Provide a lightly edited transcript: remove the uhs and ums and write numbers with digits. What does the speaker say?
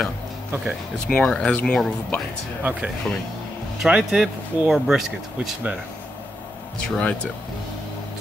Okay. It's more, has more of a bite. Okay. For me. Tri-tip or brisket, which is better? Tri-tip.